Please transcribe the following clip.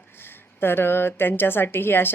तर त्यांच्यासाठी ही अशा.